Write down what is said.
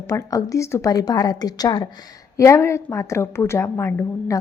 पण अगदीच दुपारी 12 ते 4 या वेळेत मात्र पूजा मांडू नका.